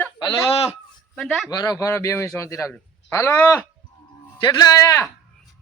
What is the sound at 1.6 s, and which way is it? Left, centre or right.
A man's voice, left.